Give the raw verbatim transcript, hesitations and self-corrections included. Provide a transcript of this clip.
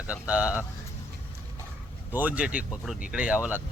करता दोन जेटी पकडून इकडे यावं लागतं.